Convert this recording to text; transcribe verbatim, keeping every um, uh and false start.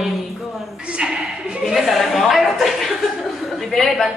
Dipende dalla cosa. Dipende dai pantaloni.